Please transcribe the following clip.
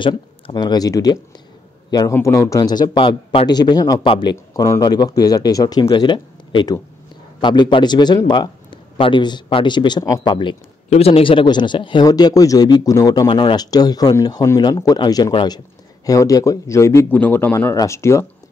আপোনালোকে যিটো দিয়ে। ইয়াৰ সম্পূৰ্ণ শুদ্ধ এনচাৰ হৈছে participation of public. গণতন্ত্ৰ দিৱস 2023ৰ থিমটো আছিলে এইটো, পাব্লিক পাৰ্টিচিপেশ্যন বা participation of public. ইয়াৰ পিছত নেক্সট এটা কুৱেশ্যন আছে, শেহতীয়াকৈ জৈৱিক গুণগত মানৰ ৰাষ্ট্ৰীয় শীৰ্ষ সন্মিলন ক'ত আয়োজন কৰা হৈছে? শেহতীয়াকৈ জৈৱিক গুণগত মানৰ ৰাষ্ট্ৰীয়